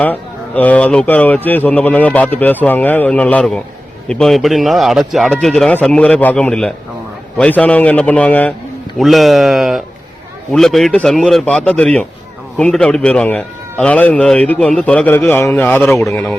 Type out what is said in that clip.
அதில் உட்கார வச்சு சொந்த பந்தங்க பார்த்து பேசுவாங்க, கொஞ்சம் நல்லா இருக்கும். இப்போ எப்படின்னா அடைச்சி வச்சுறாங்க, சண்முகரே பார்க்க முடியல. வயசானவங்க என்ன பண்ணுவாங்க, உள்ள போயிட்டு சண்முகரை பார்த்தா தெரியும், கும்பிட்டுட்டு அப்படி போயிடுவாங்க. அதனால இந்த இதுக்கு வந்து திறக்கிறதுக்கு கொஞ்சம் ஆதரவு கொடுங்க நமக்கு.